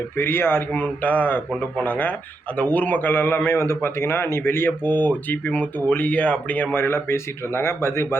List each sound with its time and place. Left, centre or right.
0.2 s a man's voice: left
0.7 s a man's voice: left
6.8 s a man's voice: left